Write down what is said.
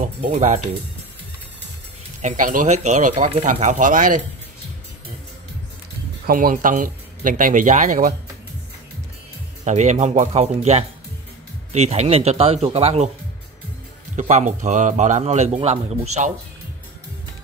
43 triệu. Em cân đối hết cỡ rồi, các bác cứ tham khảo thoải mái đi, không quan tâm lên tay về giá nha các bác, tại vì em không qua khâu trung gian, đi thẳng lên cho tới cho các bác luôn, chứ qua một thợ bảo đảm nó lên 45 thì có 46.